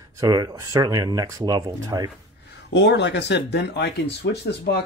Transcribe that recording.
So certainly a next level type. Or, like I said, then I can switch this box.